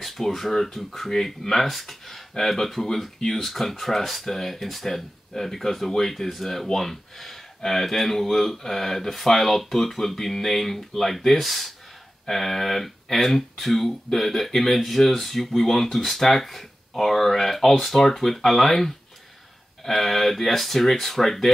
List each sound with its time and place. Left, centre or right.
0.0 s speech: centre